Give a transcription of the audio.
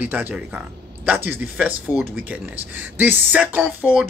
Liter jerrycan. That is the first fold wickedness. The second fold